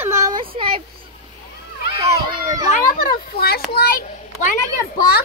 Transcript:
Mama Snipes thought we were Why not put a flashlight? Why not get a box?